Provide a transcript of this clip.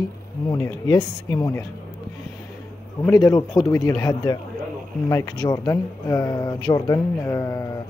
منير، Yes et منير. هما اللي داروا ال produit ديال هاد نايك جوردن.